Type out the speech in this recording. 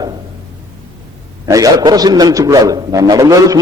யாரும் குறை சொல்லி நினைச்ச கூடாது. நான் நடந்தது.